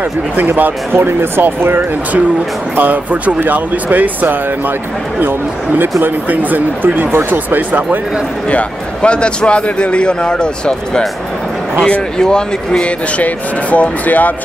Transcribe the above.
Have you been thinking about porting this software into virtual reality space and, like, you know, manipulating things in 3D virtual space that way? Yeah, well, that's rather the Leonardo software. Awesome. Here you only create the shapes, the forms, the objects.